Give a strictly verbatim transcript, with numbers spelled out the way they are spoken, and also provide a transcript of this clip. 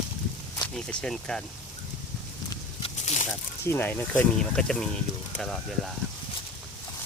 นี่ก็เช่นกัน นะครับที่ไหนมันเคยมีมันก็จะมีอยู่ตลอดเวลา